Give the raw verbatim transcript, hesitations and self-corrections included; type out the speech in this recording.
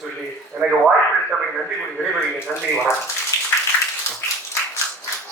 சொல்லி எனக்கு வாய்ப்பளித்தமை நன்றி கூறி விடைபெறுகிறேன். நன்றி, வணக்கம்.